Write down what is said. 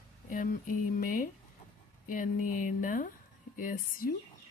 ME May, NA ನ, SU.